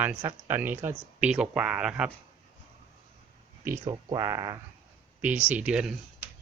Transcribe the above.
ณสักตอนนี้ก็ปีกว่าๆแล้วครับ ปีกว่าๆปี4 เดือน